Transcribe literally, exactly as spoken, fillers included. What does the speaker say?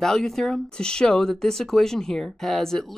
Value theorem to show that this equation here has at